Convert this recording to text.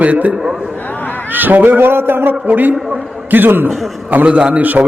এতে শবে বরাতে আমরা পড়ি কি জন্য? আমরা জানি শবে।